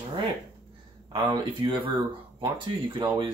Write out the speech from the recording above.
All right. If you ever want to, you can always